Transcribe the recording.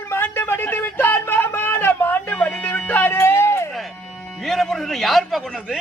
மாண்டு மடிந்து விட்டான் மாமா, நான் மாண்டு மடிந்து விட்டாரே. வீரபுருஷனை யாருப்பா கொண்டது?